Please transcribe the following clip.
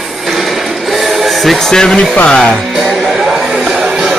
675.